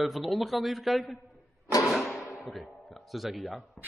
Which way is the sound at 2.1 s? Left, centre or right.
Centre.